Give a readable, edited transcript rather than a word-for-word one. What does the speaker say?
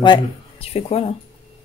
Ouais. Tu fais quoi là?